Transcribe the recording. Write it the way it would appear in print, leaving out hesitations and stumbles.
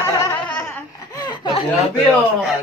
Grabe oh.